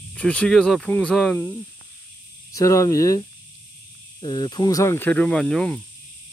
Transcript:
주식회사 풍산 세라믹 풍산 게르마늄.